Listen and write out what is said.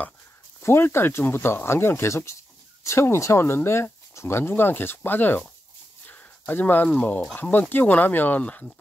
9월달쯤부터 안경을 계속 채우긴 채웠는데 중간중간 계속 빠져요. 하지만 뭐 한번 끼우고 나면 한